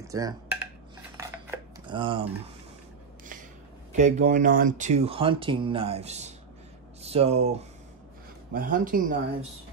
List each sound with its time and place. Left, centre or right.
0.0 s dishes: centre
1.1 s cutlery: centre
3.9 s speech: centre
8.5 s speech: right